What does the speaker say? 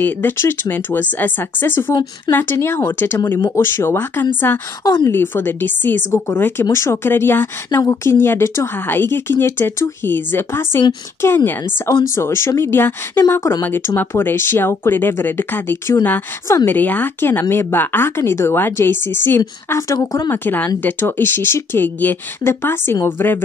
The treatment was successful na atĩ nĩahotete mũrimũ ũcio wa cancer, only for the disease gũkorwo ĩkĩmũcokereria na gũkinyia ndeto haha igĩkinyĩte to his passing. Kenyans on social media nĩ makorwo magĩtũma pole ciao kũrĩ Reverend Kathy Kiuna, famĩlĩ yake na memba a kanitha ũyũ wa JCC after gũkorwo makĩra ndeto ici cikĩgiĩ the passing of Reverend.